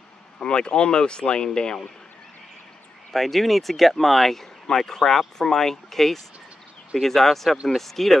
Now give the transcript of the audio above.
I'm like almost laying down. But I do need to get my crap from my case because I also have the mosquito